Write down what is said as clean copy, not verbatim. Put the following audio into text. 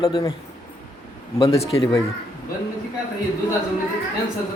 तुम्ही बंदच केली पाहिजे. बंद म्हणजे काय आता हे दुधाचं म्हणजे कॅन्सरचा.